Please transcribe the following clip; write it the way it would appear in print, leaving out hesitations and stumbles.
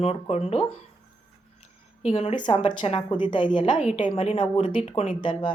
ನೋಡಿಕೊಂಡು ಈಗ ನೋಡಿ, ಸಾಂಬಾರು ಚೆನ್ನಾಗಿ ಕುದೀತಾ ಇದೆಯಲ್ಲ, ಈ ಟೈಮಲ್ಲಿ ನಾವು ಹುರಿದಿಟ್ಕೊಂಡಿದ್ದಲ್ವ.